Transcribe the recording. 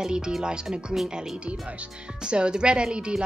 LED light and a green LED light. So the red LED light